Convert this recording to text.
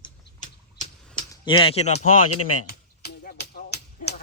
อีแม่คิดว่าพออยู่นี่แม่ แม่ย่าบ่พอ